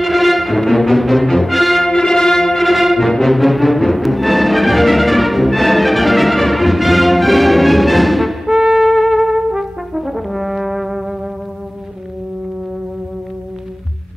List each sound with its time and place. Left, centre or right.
0.0 s music: centre
1.9 s music: centre
8.5 s music: centre
8.7 s trumpet: centre
9.3 s brass instrument: centre